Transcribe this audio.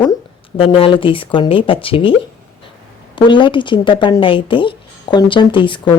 ధనియాలు తీసుకోండి పచ్చివి. పుల్లటి చింతపండు అయితే కొంచెం తీసుకోండి.